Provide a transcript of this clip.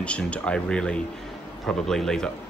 Mentioned, I really probably leave it.